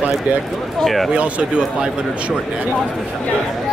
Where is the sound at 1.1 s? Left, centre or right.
Right.